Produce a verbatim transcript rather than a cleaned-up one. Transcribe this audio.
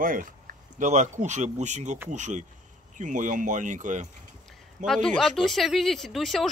Давай, кушай, бусинка, кушай. Ты моя маленькая. А, Ду, а Дуся, видите, Дуся уже.